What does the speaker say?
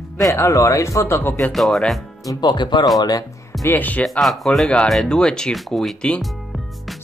Beh, allora, il fotoaccoppiatore, in poche parole, riesce a collegare due circuiti.